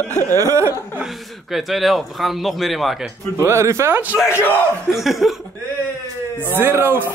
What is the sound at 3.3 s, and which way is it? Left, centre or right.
Speech, right.